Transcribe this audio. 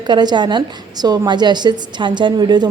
करा channel. So माझे असेच छान छान व्हिडिओ.